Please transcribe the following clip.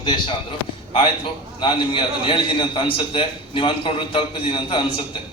ಉದ್ದೇಶ ಅಂದರು. ಆಯಿತು, ನಾನು ನಿಮಗೆ ಅದನ್ನು ಹೇಳಿದ್ದೀನಿ ಅಂತ ಅನ್ಸುತ್ತೆ, ನೀವು ಅಂದ್ಕೊಂಡ್ರೆ ತಲುಪಿದ್ದೀನಿ ಅಂತ ಅನ್ಸುತ್ತೆ.